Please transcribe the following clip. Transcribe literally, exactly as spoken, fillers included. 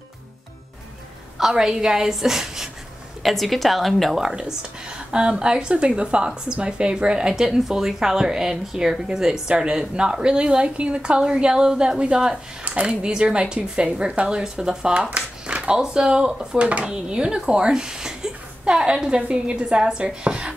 All right, you guys, as you can tell, I'm no artist. Um, I actually think the fox is my favorite. I didn't fully color in here because I started not really liking the color yellow that we got. I think these are my two favorite colors for the fox. Also for the unicorn, that ended up being a disaster.